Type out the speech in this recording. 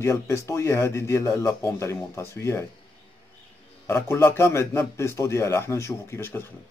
ديال البيستو هي هذه ديال la pompe d'alimentation، هي هذه. راه كل came عندنا بيستو ديالها، حنا نشوفوا كيفاش كتخدم.